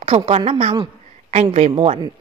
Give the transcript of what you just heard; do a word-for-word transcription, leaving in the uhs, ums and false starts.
Không có nó mong, anh về muộn.